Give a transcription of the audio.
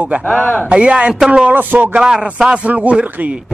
Ayaa inta loola soo galaa rasaas lagu hirqiyey.